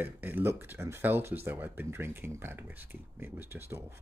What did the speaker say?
It looked and felt as though I'd been drinking bad whiskey. It was just awful.